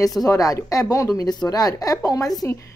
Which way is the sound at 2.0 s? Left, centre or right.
Left.